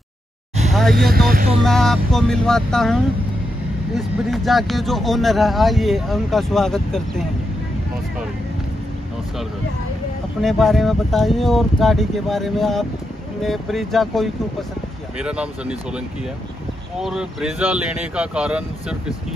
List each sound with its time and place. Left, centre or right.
0.7 s vehicle: centre
1.1 s music: right
1.6 s speech: centre
10.4 s speech: centre
17.0 s speech: centre